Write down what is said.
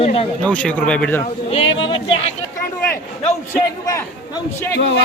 901 रुपये बीट झालं. 51 रुपये, 901 रुपये, 901.